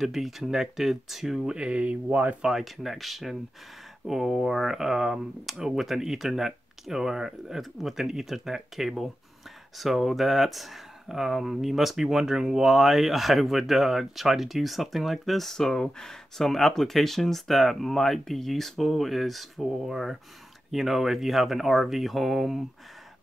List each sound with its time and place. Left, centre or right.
0.0 s speech: centre
1.4 s speech: centre
2.4 s speech: centre